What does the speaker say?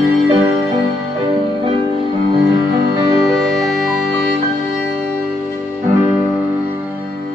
(no speech)